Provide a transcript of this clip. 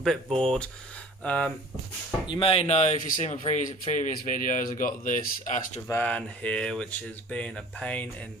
A bit bored. You may know if you've seen my previous videos, I got this Astravan here, which has been a pain in